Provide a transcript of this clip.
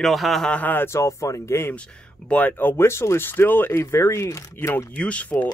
Ha ha ha, it's all fun and games. But a whistle is still a very, useful